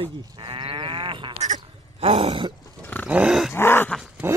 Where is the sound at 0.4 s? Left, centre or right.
Right.